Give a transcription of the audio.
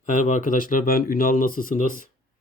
Merhaba arkadaşlar, ben Ünal, nasılsınız?